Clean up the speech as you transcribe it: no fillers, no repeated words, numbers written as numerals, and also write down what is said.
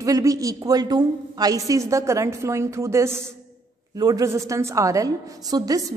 Will be equal to IC is the current flowing through this load resistance RL. So this